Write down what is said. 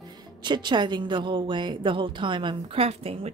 chit-chatting the whole time I'm crafting, which